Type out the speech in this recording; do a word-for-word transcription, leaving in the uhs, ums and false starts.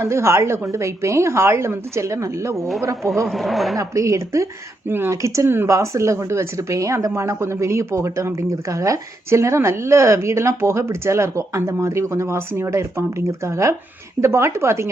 வந்து ஹாலில் கொண்டு வைப்பேன். ஹாலில் வந்து செல்ல நல்லா ஓவராக புகை வந்துடும். உடனே அப்படியே எடுத்து கிச்சன் வாசலில் கொண்டு வச்சுருப்பேன். அந்த மனம் கொஞ்சம் வெளியே போகட்டும் அப்படிங்கிறதுக்காக. சில நேரம் நல்ல வீடெல்லாம் புகை பிடிச்சாலாம் இருக்கும். அந்த மாதிரி கொஞ்சம் வாசனையோடு இருப்பான் அப்படிங்கிறதுக்காக. இந்த பாட்டு பார்த்தீங்க.